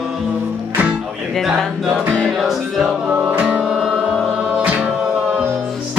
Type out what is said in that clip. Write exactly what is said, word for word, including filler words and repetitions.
Ahuyentándome los lobos.